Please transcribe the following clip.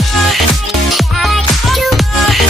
(no speech)